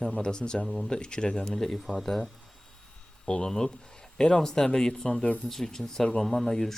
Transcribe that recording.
Yarımadasının cənubunda 2 rəqəmi ilə ifadə olunub. Eramızdan əvvəl 714-cü il 2-ci Sarqon Manna yürüşü.